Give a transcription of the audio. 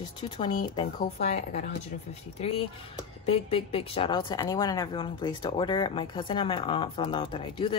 Is 220. Then Ko-Fi, I got 153. Big, big, big shout out to anyone and everyone who placed the order. My cousin and my aunt found out that I do this.